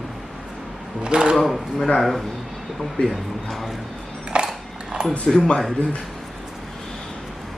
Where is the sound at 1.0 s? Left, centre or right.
Right.